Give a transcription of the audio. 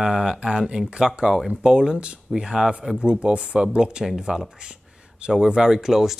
And in Krakow in Poland, we have a group of blockchain developers. So we're very close.